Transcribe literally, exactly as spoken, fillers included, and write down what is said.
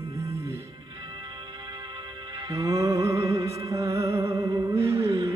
Lost how.